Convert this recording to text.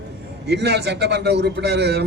இந்நாள் சட்டமன்ற உறுப்பினர்.